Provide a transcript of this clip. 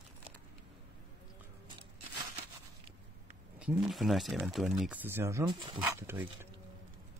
Die vielleicht eventuell nächstes Jahr schon Früchte trägt.